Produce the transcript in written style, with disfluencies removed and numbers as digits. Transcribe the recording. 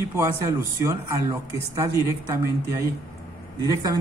Hace alusión a lo que está directamente ahí. Directamente.